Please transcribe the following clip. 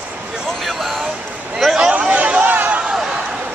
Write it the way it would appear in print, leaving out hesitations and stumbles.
They only allow. They only allow.